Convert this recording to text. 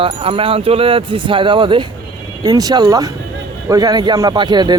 আমরা এখন চলে যাচ্ছি সায়দাবাদে, ইনশাল্লাহ ওইখানে গিয়ে আমরা পাখিরা।